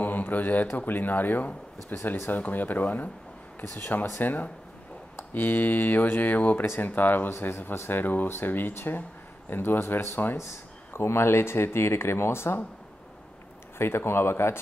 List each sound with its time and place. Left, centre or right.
0.0 s a sound: left
0.7 s speech: left
7.3 s speech: left
8.0 s speech: left
10.3 s speech: left
13.7 s speech: left